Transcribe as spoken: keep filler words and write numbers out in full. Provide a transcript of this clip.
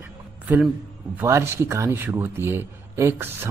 Film वारिस की कहानी शुरू होती है एक।